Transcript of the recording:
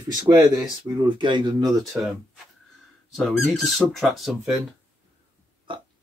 If we square this, we would have gained another term. So we need to subtract something. That